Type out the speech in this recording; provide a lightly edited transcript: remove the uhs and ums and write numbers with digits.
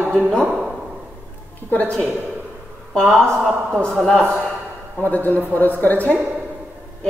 জন্য কি করেছে? পাঁচ ওয়াক্ত সালাত আমাদের জন্য ফরজ করেছেন।